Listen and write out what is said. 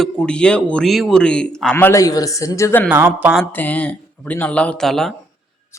கூடிய ஒரே ஒரு அமலை இவர் செஞ்சதை நான் பார்த்தேன் அப்படின்னு அல்லாஹ் தாலா.